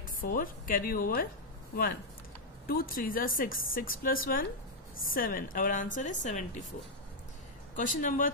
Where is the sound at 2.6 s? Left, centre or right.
Left.